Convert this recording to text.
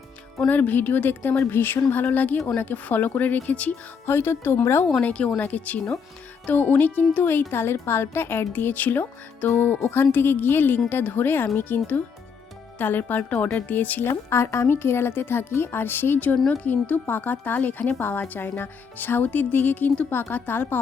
ওনার video দেখতে আমার ভীষণ ভালো লাগে, ওনাকে ফলো করে রেখেছি, হয়তো তোমরাও অনেকে ওনাকে চিনো। তো উনি কিন্তু এই তালের পাল্পটা অ্যাড দিয়েছিল, তো ওখান থেকে গিয়ে লিঙ্কটা ধরে আমি কিন্তু তালের পাল্পটা অর্ডার দিয়েছিলাম। আর আমি কেরালাতে থাকি, আর সেই জন্য কিন্তু পাকা তাল এখানে পাওয়া যায় না। সাউথের দিকে কিন্তু পাকা তাল পাওয়া।